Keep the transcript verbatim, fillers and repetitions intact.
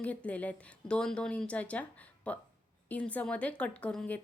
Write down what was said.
घेतलेल्या आहेत. दोन दोन इंचाच्या प इंचामध्ये कट करून घेत.